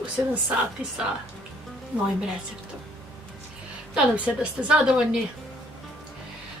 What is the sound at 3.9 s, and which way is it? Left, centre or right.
A woman's voice, centre.